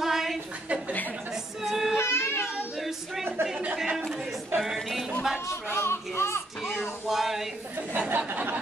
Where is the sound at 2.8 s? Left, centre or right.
Centre.